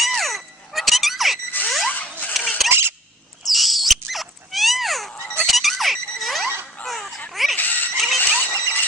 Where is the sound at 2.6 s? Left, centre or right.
Right.